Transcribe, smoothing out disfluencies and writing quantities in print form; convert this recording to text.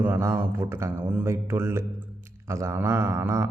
ஒரு அணா போட்டிருக்காங்க, 1/12. அது அணா.